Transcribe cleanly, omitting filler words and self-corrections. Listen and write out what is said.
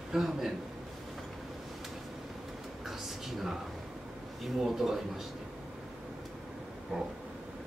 ラーメンが好きな妹がいまして。